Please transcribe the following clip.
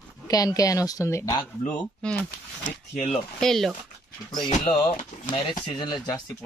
Can can వస్తుంది. Dark blue with yellow. Yellow. ఇప్పుడు yellow marriage season లో జాస్తి.